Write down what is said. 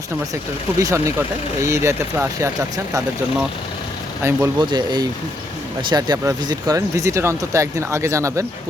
নম্বর sector খুবই সন্নিকটে। এই এরিয়াতে শেয়ার চাচ্ছেন তাদের জন্য আমি বলবো যে এই শেয়ারটি আপনারা ভিজিট করেন। ভিজিটের অন্তত একদিন আগে জানাবেন।